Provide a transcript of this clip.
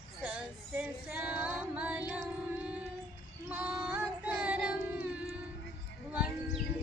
సస్యశ్యామలం మాతరం.